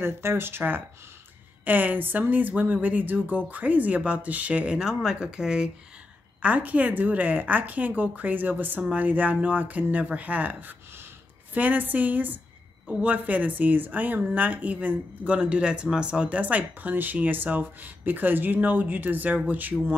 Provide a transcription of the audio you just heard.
The thirst trap. And some of these women really do go crazy about this shit. And I'm like, okay, I can't do that. I can't go crazy over somebody that I know I can never have. Fantasies? What fantasies? I am not even going to do that to myself. That's like punishing yourself because you know you deserve what you want.